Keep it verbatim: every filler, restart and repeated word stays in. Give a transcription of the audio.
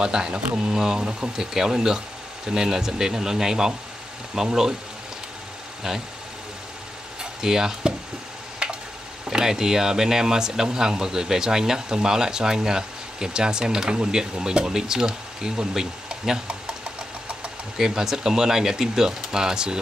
Quá tải nó không nó không thể kéo lên được, cho nên là dẫn đến là nó nháy bóng, bóng lỗi. Đấy. Thì cái này thì bên em sẽ đóng hàng và gửi về cho anh nhé, thông báo lại cho anh kiểm tra xem là cái nguồn điện của mình ổn định chưa, cái nguồn bình nhá. Ok, và rất cảm ơn anh đã tin tưởng và sử dụng.